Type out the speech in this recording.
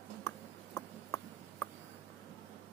(no speech)